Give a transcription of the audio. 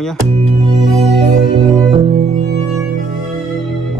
Nhé.